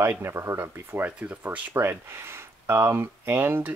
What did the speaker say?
I'd never heard of before I threw the first spread. And